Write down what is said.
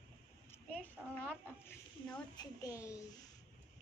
There's a lot of snow today.